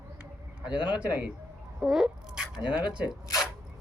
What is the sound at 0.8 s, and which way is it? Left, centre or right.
Speech, centre.